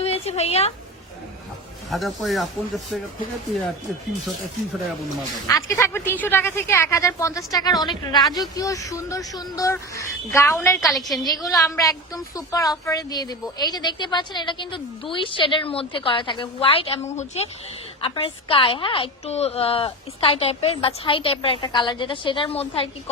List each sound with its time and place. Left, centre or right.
0.0 s a sound: left
1.9 s speech: centre
5.5 s a woman's voice: centre
11.6 s a woman's voice: centre